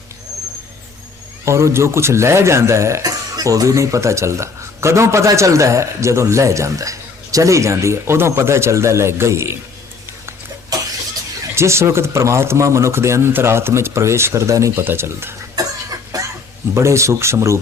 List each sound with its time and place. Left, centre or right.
1.5 s a man's voice: right
3.3 s a man's voice: right
11.5 s a man's voice: right
16.1 s a sound: right
16.7 s a man's voice: right